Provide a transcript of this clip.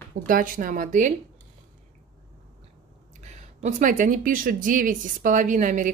Удачная модель. Вот смотрите, они пишут 9,5.